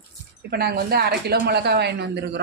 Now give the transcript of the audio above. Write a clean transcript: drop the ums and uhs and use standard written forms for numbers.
இப்போ நாங்கள் வந்து 1/2 கிலோ மிளகா வாங்கிட்டு வந்திருக்கிறோம்.